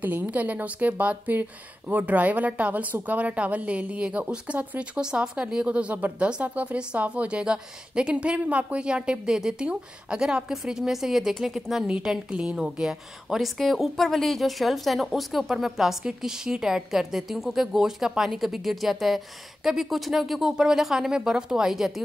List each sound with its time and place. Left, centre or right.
0.0 s a woman's voice: right; by 22.0 s centre